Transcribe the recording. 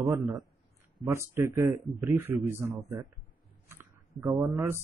Governor, but take a brief revision of that. Governors.